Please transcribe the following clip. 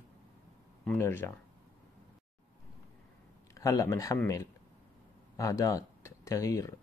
وبنرجع. هلأ بنحمل أداة تغيير.